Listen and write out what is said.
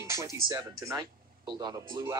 27 to 9 on a blue.